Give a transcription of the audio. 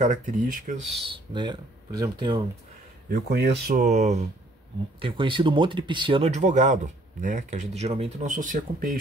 Características, né? Por exemplo, eu tenho conhecido um monte de pisciano advogado, né? Que a gente geralmente não associa com peixe.